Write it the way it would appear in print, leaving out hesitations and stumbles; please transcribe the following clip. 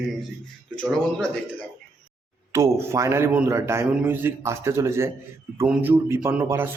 Music. তো চলো বন্ধুরা, দেখতে থাকো। তো ফাইনালি বন্ধুরা, ডায়মন্ড মিউজিক আসতে চলেছে ডোমজুড় বিপন্নপাড়া।